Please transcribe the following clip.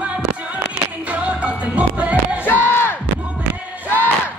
즐기는 건 어때?